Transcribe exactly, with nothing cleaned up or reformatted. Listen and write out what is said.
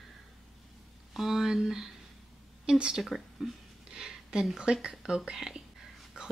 On Instagram. Then click OK.